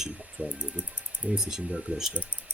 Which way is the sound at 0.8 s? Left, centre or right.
Right.